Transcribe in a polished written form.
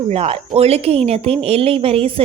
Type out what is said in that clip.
உள்ளார். ஒழுக்க இனத்தின் எல்லை வரை.